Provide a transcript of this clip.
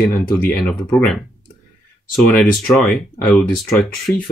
Until the end of the program. So when I destroy, I will destroy three.